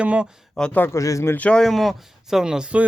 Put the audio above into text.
А також і змільчаємо. Це в нас соя.